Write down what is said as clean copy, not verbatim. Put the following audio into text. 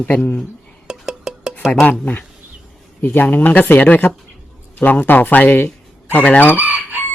เป็น ไฟบ้านนะ อีกอย่างหนึ่งมันก็เสียด้วยครับ ลองต่อไฟเข้าไปแล้ว